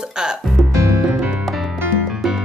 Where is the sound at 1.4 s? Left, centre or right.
Centre.